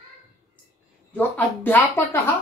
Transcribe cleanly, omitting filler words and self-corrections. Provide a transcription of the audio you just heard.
जो अध्यापकः।